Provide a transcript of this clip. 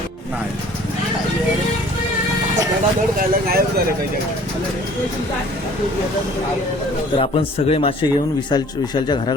नाही. तर आपण सगळे मासे घेऊन विशालच्या घराकडे.